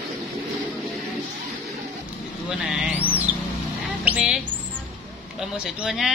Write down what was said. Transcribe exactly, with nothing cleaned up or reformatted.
Sữa chua này. À, cà phê. Ba mua sữa chua nhá.